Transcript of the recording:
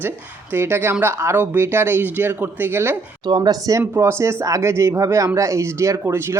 তো এটাকে আমরা আরও বেটার HDR করতে গেলে তো আমরা সেম প্রসেস আগে যেইভাবে আমরা HDR করেছিলাম।